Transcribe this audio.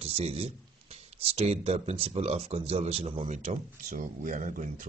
It says, state the principle of conservation of momentum. So we are not going through.